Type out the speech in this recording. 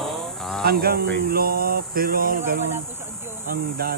Hanggang Looc, Tirol, ganun. Ang daan.